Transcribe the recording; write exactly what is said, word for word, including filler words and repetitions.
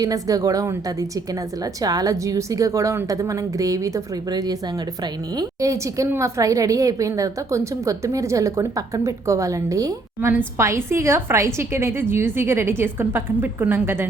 గా కూడా ఉంటుంది చికెన్. అసలు చాలా జ్యూసీగా కూడా ఉంటుంది. మనం గ్రేవీతో ప్రిపేర్ చేసాం కాబట్టి ఫ్రైని. ఈ చికెన్ మా ఫ్రై రెడీ అయిపోయిన తర్వాత కొంచెం కొత్తిమీర జల్లుకొని పక్కన పెట్టుకోవాలండి. మనం స్పైసీగా ఫ్రై చికెన్ అయితే జ్యూసీగా రెడీ చేసుకొని పక్కన పెట్టుకున్నాం కదండి.